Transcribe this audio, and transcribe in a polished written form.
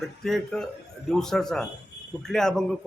प्रत्येक दिवसाचा कुठले अभंग.